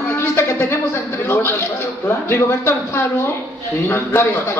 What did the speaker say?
Arreglista que tenemos entre los mariachis. Claro. Rigoberto Alfaro. Sí. Está bien, está.